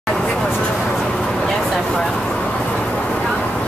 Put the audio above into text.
Yes, Emperor.